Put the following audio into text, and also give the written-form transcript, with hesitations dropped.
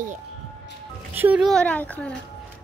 शुरू हो रहा है खाना।